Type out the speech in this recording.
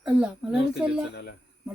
അല്ല, മലയാളീസ് അല്ല. അല്ലേ?